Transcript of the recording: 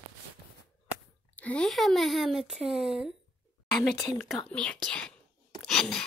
Hi, Hammer Hamilton. Hamilton got me again. Hammer.